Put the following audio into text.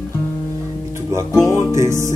E tudo aconteceu.